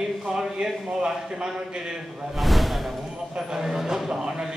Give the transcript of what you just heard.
این کار یک ماه وقت منو گرفت و من اون موقع برای دو تا.